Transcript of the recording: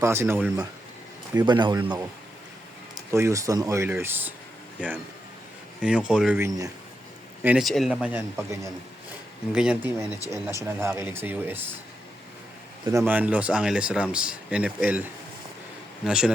Pa kasi nahulma. Yung iba nahulma ko. To Houston Oilers. Yan. Yan yung colorway niya. NHL naman yan pag ganyan. Yung ganyan team, NHL, National Hockey League sa US. Ito naman, Los Angeles Rams, NFL. National